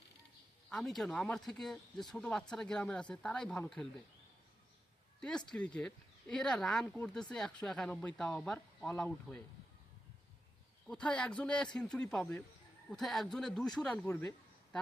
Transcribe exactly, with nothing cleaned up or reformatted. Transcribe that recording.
আমি কেন, আমার থেকে যে ছোট বাচ্চারা গ্রামের আছে তারাই ভালো খেলবে। টেস্ট ক্রিকেট এরা রান করতেছে একশো একানব্বই, তাও আবার অল আউট হয়ে। কোথায় একজনে সেঞ্চুরি পাবে, কোথায় একজনে দুইশো রান করবে।